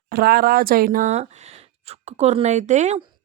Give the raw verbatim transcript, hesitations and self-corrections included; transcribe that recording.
రారాజైన చుక్కకూరనైతే.